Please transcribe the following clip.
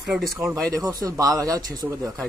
After discount भाई देखो सिर्फ 12,600 का दे रखा है।